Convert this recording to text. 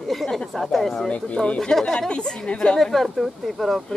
Esatto, sì, tutto ce n'è per tutti proprio.